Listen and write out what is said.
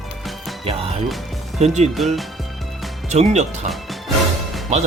야, 요 현지인들 정력탕. 맞아.